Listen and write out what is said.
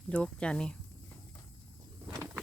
ดกจ้ะนี่